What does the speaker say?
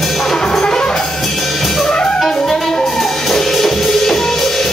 (no speech)